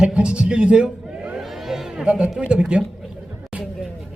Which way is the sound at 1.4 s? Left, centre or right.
Centre.